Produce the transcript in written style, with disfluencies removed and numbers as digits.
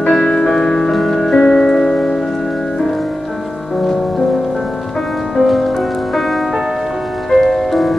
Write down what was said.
(no speech)